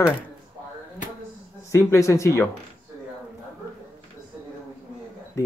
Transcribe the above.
Simple y sencillo.